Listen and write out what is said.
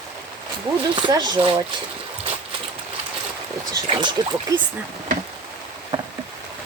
Буду сажати. Оце ще трошки покисне.